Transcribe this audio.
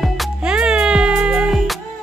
Hi!